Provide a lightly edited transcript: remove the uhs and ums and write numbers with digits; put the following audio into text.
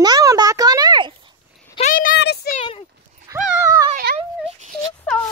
Now I'm back on Earth. Hey, Madison! Hi, I miss you so